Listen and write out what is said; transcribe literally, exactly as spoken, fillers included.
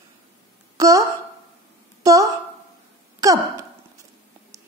K P cup.